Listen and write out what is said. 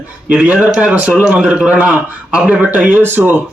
இது எதற்காக சொல்ல வந்திருக்கிறோன்னா, அப்படிப்பட்ட இயேசு.